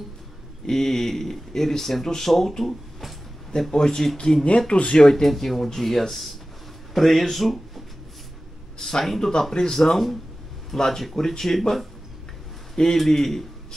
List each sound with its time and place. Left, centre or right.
0.7 s speech: centre
3.7 s speech: centre
5.1 s a man's voice: centre